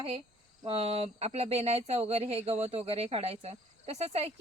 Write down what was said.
आहे आपलं बेनायचं वगैरे, हे गवत वगैरे काढायचं. तसंच आहे.